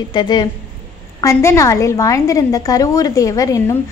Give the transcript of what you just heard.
அந்த நாளில் வாழ்ந்திருந்த கருவூர் தேவர் என்னும்.